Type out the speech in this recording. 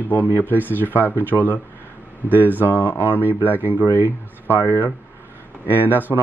Bought me a PlayStation 5 controller. There's Army black and gray fire, and that's what